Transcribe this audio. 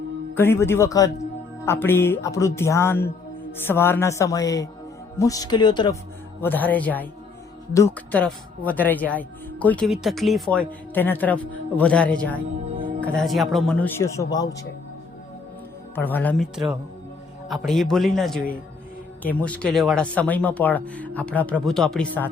ઘણી બધી વખત આપણું ધ્યાન સવારના સમયે મુશ્કેલીઓ તરફ વધારે જાય, દુઃખ તરફ વધારે જાય, કોઈક એવી તકલીફ હોય તેના તરફ વધારે જાય. કદાચ એ આપણો મનુષ્ય સ્વભાવ છે. પણ વાલા મિત્ર, આપણે એ ભૂલી ના જોઈએ કે મુશ્કેલીઓવાળા સમયમાં પણ આપણા પ્રભુ તો આપણી સાથે.